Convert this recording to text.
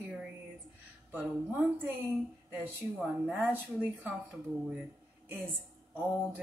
Periods. But one thing that you are naturally comfortable with is older.